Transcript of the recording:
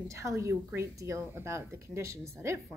Tell you a great deal about the conditions that it formed.